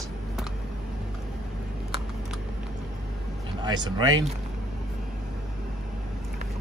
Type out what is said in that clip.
And Ice and Rain.